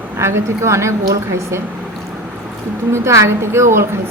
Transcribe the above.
আগে থেকে অনেক ওল খাইছে, তুমি তো আগে থেকে ওল খাইছো।